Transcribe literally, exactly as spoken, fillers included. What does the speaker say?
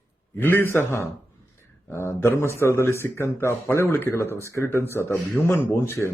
ಇಲ್ಲಿ ಸಹ ಆ, ಧರ್ಮಸ್ಥಳದಲ್ಲಿ ಸಿಕ್ಕಂತ ಪಳೆಯುಳಿಕೆಗಳು ಅಥವಾ ಸ್ಕೆಲಿಟನ್ಸ್ ಅಥವಾ ಹ್ಯೂಮನ್ ಬೋನ್ಸ್.